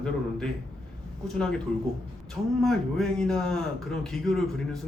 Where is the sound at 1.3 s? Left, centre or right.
Centre.